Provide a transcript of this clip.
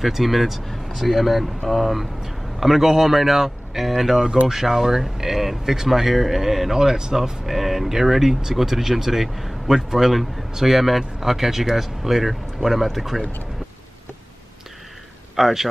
15 minutes. So yeah, man, I'm gonna go home right now and go shower and fix my hair and all that stuff and get ready to go to the gym today with Froylan. So yeah, man, I'll catch you guys later when I'm at the crib. All right, y'all.